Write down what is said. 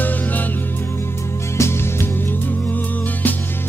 Berlalu.